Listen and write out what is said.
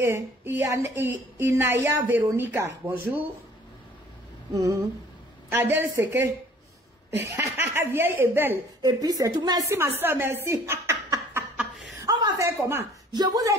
Inaya Veronica, bonjour. Adèle Seke. Vieille et belle. Et puis c'est tout. Merci ma soeur, merci. On va faire comment? Je vous ai